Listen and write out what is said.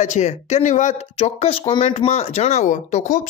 છે તેની વાત ચોક્કસ કોમેન્ટમાં જણાવો. તો ખૂબ.